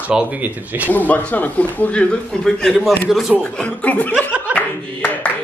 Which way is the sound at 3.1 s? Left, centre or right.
Centre.